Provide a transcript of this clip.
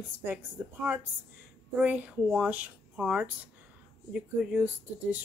Inspects the parts. 3. Wash parts. You could use the dish.